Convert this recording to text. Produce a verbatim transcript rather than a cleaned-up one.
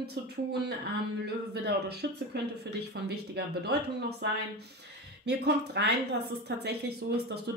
Zu tun. Ähm, Löwe, Widder oder Schütze könnte für dich von wichtiger Bedeutung noch sein. Mir kommt rein, dass es tatsächlich so ist, dass du